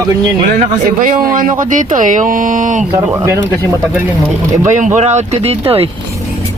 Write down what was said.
Ganyan eh. Wala na kasi. Iba yung ano ko dito eh, yung Sarap ganun kasi matagal yan. Iba yung buraot ko dito eh.